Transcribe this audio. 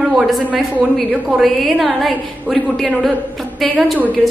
What is in my phone video കുറേ നാളായി ഒരു കുട്ടി എന്നോട് പ്രത്യേകം ചോദിക്കുന്നു.